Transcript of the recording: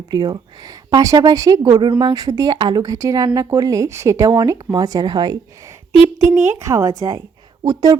প্রিয়। পাশাপাশি গরুর মাংস দিয়ে আলু ঘাটি রান্না করলে সেটাও অনেক মজার হয়, তৃপ্তি নিয়ে খাওয়া যায়। উত্তর।